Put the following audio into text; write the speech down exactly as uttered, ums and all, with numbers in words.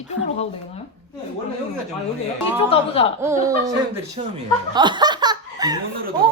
이쪽으로 가도 되나요? 네, 원래 여기가 아, 여기요? 정문이에요. 이쪽 가보자. 어. 선생님들이 처음이에요. 뒷문으로.